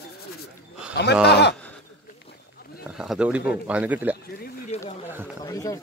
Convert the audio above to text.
അതോടി പോകും, അതിന് കിട്ടില്ല.